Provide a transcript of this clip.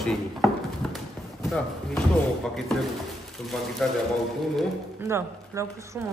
Da, mișto pachetelul, împachetat de About 1. Da, le-au pus frumos.